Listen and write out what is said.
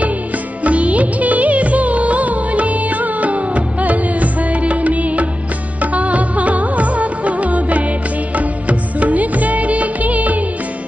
मीठी बोलियां पल भर में आहा खो बैठे, सुन कर के।